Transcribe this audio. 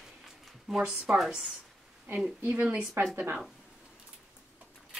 more sparse and evenly spread them out.